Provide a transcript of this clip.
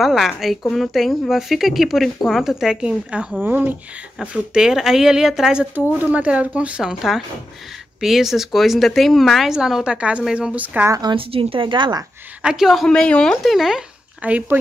Olha lá, aí como não tem, fica aqui por enquanto, até quem arrume a fruteira. Aí ali atrás é tudo material de construção, tá? Piso, essas coisas. Ainda tem mais lá na outra casa, mas vamos buscar antes de entregar lá. Aqui eu arrumei ontem, né? Aí.